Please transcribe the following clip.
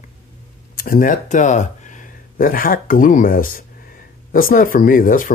And that hot glue mess, that's not from me, that's from